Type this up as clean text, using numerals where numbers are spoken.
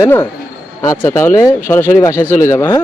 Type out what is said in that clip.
তাই না? আচ্ছা, তাহলে সরাসরি বাসায় চলে যাবা, হ্যাঁ?